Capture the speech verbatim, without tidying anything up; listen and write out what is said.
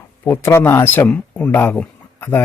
പുത്രനാശം ഉണ്ടാകും. അതായത്.